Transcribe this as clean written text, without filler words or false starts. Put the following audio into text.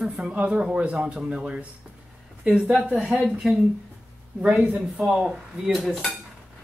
From other horizontal millers is that the head can raise and fall via this.